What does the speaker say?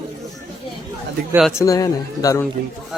আর দেখতে পাচ্ছেন এখানে দারুণ কিন্তু।